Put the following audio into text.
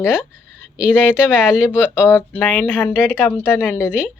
ఇదైతే వాల్యుబుల్ 900కి అమ్ముతానండి ఇది.